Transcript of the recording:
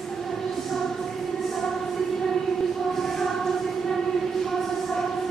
Sanctus.